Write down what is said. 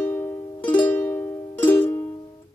(no speech)